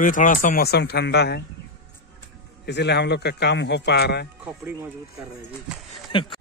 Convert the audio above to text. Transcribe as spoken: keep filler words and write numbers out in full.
अभी थोड़ा सा मौसम ठंडा है, इसीलिए हम लोग का काम हो पा रहा है। खोपड़ी मजबूत कर रहे हैं जी।